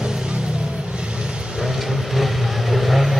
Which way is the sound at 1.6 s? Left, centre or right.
Centre.